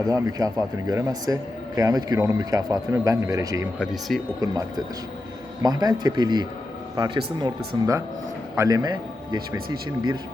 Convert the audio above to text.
Mükafatını göremezse kıyamet günü onun mükafatını ben vereceğim hadisi okunmaktadır. Mahmel Tepeliği parçasının ortasında aleme geçmesi için bir